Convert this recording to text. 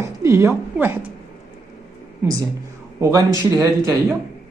اللي هي واحد. مزيان، وغنمشي لهادي حتى هي.